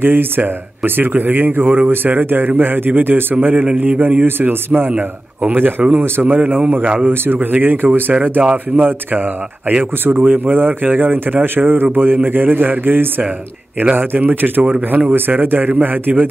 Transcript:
Hargeysa. Wasiir ku-xigeenkii hore wasaaradda arrimaha dibadda ee Somaliland, Liibaan Yuusuf Cismaan, oo madaxweynuhu Somaliland u magacaabay wasiir ku-xigeenka wasaaradda caafimaadka, ayaa kusoo dhaweeyey madaarka Cigaal International Airport ee magaalada Hargeysa. Ilaa hadda ma jirto warbixin wasaaradda arrimaha dibadda.